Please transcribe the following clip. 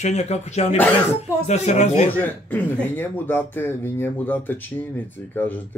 Kako će oni da se razvije. Može, vi njemu date činjenice i kažete.